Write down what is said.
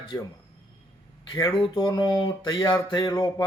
રાજ્યમાં ખેડૂતોનો તૈયાર થયેલો.